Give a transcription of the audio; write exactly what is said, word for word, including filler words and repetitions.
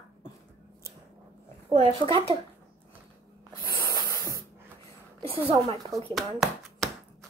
Wait, I forgot to. This is all my Pokemon.